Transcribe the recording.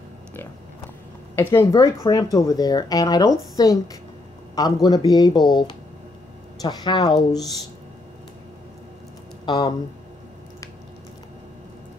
Yeah. It's getting very cramped over there, and I don't think I'm going to be able to house